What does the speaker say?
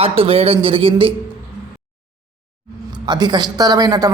వేయడం జరిగింది. అతి కష్టతరమైనటువంటి.